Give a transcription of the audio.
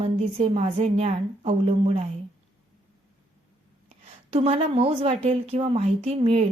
संबंधीचे माझे ज्ञान अवलंबून आहे. तुम्हाला मौज वाटेल किंवा माहिती मिळेल.